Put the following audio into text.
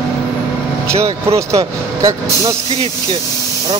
Человек просто как на скрипке.